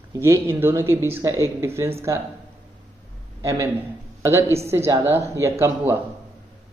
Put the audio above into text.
ये इन दोनों के बीच का एक डिफरेंस का mm है। अगर इससे ज़्यादा या कम हुआ।